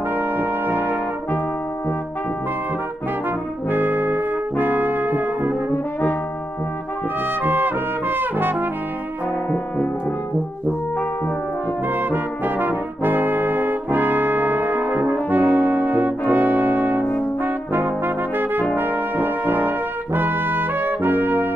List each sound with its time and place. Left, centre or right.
0.1 s brass instrument: right
3.7 s brass instrument: right
7.4 s trumpet: right
11.9 s brass instrument: right